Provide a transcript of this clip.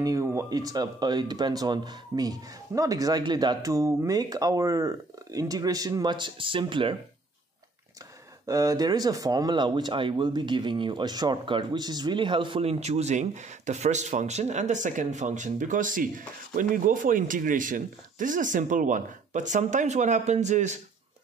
It depends on me. Not exactly that. To make our integration much simpler, there is a formula which I will be giving you, a shortcut, which is really helpful in choosing the first function and the second function. Because see, when we go for integration, this is a simple one, but sometimes what happens is